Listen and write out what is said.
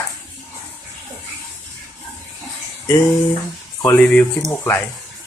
เอ๊ะคนรีวิวขี้มูกไหล